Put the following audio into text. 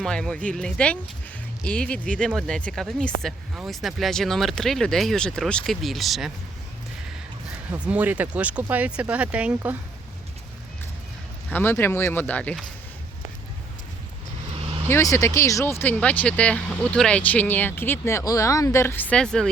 Маємо вільний день і відвідаємо одне цікаве місце. А ось на пляжі номер 3 людей вже трошки більше. В морі також купаються багатенько. А ми прямуємо далі. І ось отакий жовтень, бачите, у Туреччині. Квітне олеандр, все зеленіє.